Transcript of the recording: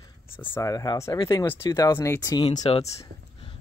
It's the side of the house. Everything was 2018, so it's